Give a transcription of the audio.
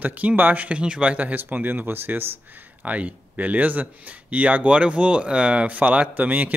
Aqui embaixo que a gente vai estar respondendo vocês aí, beleza? E agora eu vou falar também aqui.